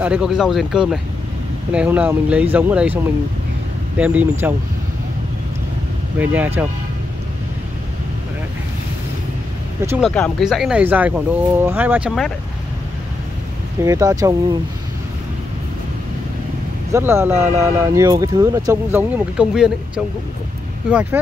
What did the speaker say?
Ở đây có cái rau dền cơm này. Cái này hôm nào mình lấy giống ở đây xong mình đem đi mình trồng, về nhà trồng. Đấy. Nói chung là cả một cái dãy này dài khoảng độ 200-300 mét ấy. Thì người ta trồng rất là nhiều cái thứ, nó trông giống như một cái công viên ấy, trông cũng quy hoạch phết.